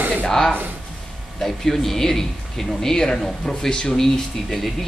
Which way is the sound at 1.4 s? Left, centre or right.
Centre.